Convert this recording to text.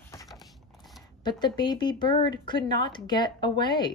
But the baby bird could not get away.